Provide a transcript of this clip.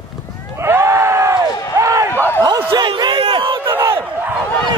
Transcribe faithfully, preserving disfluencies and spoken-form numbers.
Ausstehen! Auto!